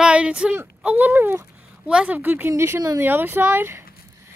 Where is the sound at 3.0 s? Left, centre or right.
Right.